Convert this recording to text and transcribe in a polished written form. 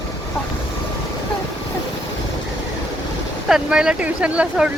तन्मयला ट्युशनला सोडलं.